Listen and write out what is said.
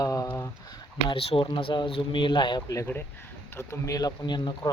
नारी सुवर्णाचा जो मेल आहे आपल्याकडे, तर तो मेल आपण यांना क्रॉस.